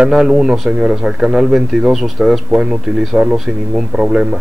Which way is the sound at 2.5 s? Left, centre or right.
Centre.